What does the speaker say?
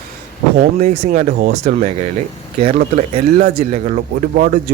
Home nursing and hostel മേഖലയിൽ കേരളത്തിലെ എല്ലാ ജില്ലകളിലും ഒരുപാട്.